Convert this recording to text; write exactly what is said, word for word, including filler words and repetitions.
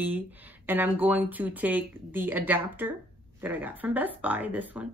And I'm going to take the adapter that I got from Best Buy, this one.